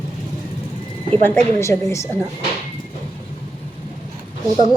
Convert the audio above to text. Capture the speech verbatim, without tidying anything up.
Ipantay gyud siya, guys, ana. Kung.